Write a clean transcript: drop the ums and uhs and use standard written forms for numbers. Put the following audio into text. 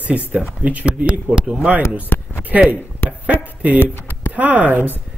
System, which will be equal to minus K effective times.